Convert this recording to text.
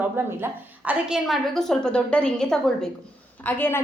Problem ಇಲ್ಲ. ಅದಕ್ಕೆ ಏನು ಮಾಡಬೇಕು, ಸ್ವಲ್ಪ ದೊಡ್ಡ ರಿಂಗೆ ತಗೊಳ್ಬೇಕು. ಹಾಗೇನಾಗ.